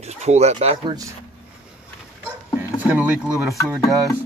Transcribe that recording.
Just pull that backwards. And it's going to leak a little bit of fluid, guys.